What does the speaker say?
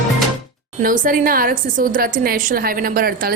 નવસારીના આરક સિસોદરાથી national highway number 48.